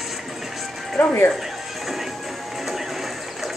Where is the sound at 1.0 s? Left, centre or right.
Left.